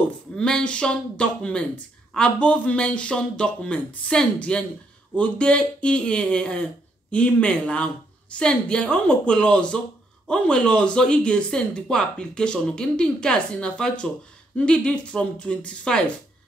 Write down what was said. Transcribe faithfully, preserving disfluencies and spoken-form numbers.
Mention document, above mentioned document, send ya. Ode email ahụ, send ya. O nwekwara ọzọ, o nwere ọzọ ị ga-esendikwa application gị. Ndị nke a si na fachọ ndị dị from twenty-five.